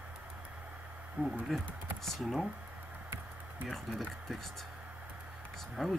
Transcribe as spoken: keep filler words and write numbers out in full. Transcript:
ونقول له sinon ياخذ هذاك ال texte سبعة.